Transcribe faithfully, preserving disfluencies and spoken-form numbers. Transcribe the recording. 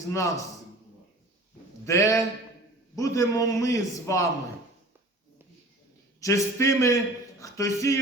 Нас? Де будемо ми з вами? Чи з тими, хто сіє